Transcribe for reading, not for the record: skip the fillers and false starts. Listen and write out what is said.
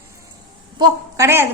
போ, கிடையாது.